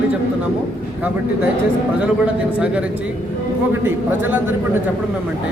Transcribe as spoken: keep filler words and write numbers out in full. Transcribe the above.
చెప్తున్నాము. కాబట్టి దయచేసి ప్రజలు కూడా దీన్ని సహకరించి, ఇంకొకటి ప్రజలందరికీ కూడా నేను చెప్పడం ఏమంటే.